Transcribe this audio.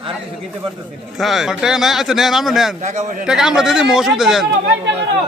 তাই টাকা নাই? আচ্ছা নেন, আমরা নেন টাকা, আমরা দিয়ে দিব, অসুবিধা দেন।